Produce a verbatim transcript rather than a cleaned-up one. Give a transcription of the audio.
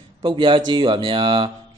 ပုတ်ပြားကျေးရွာများ။